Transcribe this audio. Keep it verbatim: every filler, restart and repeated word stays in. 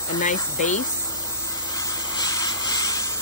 A nice base.